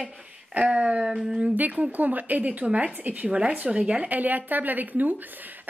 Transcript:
Des concombres et des tomates. Et puis voilà, elle se régale. Elle est à table avec nous.